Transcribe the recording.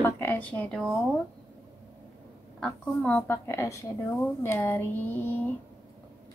Pakai eyeshadow. Aku mau pakai eyeshadow dari